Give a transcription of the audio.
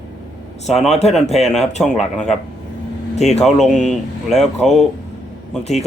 สาวน้อยเพชรอันแพงนะครับ ช่องหลักนะครับ ที่เขาลงแล้วเขา บางที